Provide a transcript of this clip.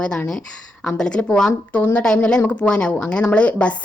പോയതാണ്. അമ്പലത്തിൽ പോകാൻ തോന്നുന്ന ടൈമിലല്ലേ നമുക്ക് പോകാനാവൂ. അങ്ങനെ നമ്മൾ ബസ്.